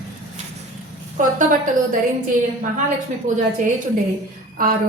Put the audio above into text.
కొత్త బట్టలు ధరించి మహాలక్ష్మి పూజ చేయుచుండిరి. ఆ.